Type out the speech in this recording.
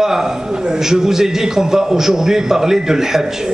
Je vous ai dit qu'on va aujourd'hui parler de l'Hajj.